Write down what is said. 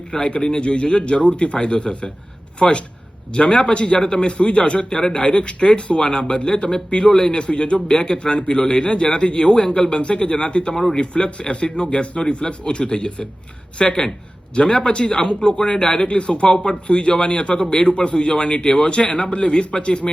Try કરીને જોઈ જજો, જરૂરથી ફાયદો થશે. ફર્સ્ટ, જમ્યા પછી જ્યારે તમે સૂઈ જાઓ છો ત્યારે ડાયરેક્ટ સ્ટ્રેટ સુવાના બદલે તમે પીલો લઈને સૂઈ જજો, બે કે ત્રણ પીલો લઈને, જેનાથી એવું એંગલ બનશે કે જેનાથી તમારું રિફ્લક્સ, એસિડનો, ગેસનો રિફ્લક્સ ઓછું થઈ જશે. સેકન્ડ, જમ્યા પછી અમુક લોકોને ડાયરેક્ટલી સોફા ઉપર સૂઈ જવાની અથવા તો બેડ ઉપર સૂઈ જવાની ટેવ હોય છે. એના બદલે 20-25 મિનિટ.